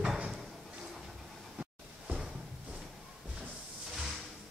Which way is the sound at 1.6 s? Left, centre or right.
Centre.